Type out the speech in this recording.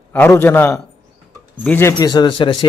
ಆರು ಜನ ಬಿಜೆಪಿ ಸದಸ್ಯರ.